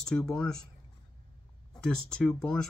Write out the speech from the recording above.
Two bonus. Just two bonus.